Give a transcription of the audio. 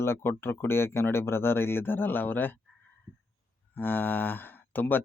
ಎಲ್ಲ ಕೊಟ್ಟರು ಕುಡಿಯೋಕ್ಕೆ. ನೋಡಿ, ಬ್ರದರ್ ಇಲ್ಲಿದ್ದಾರಲ್ಲ ಅವರೇ. ತುಂಬ.